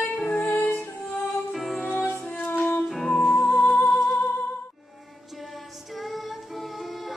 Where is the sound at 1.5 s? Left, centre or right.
Centre.